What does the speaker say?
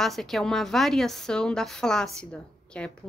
Que é uma variação da flácida, que é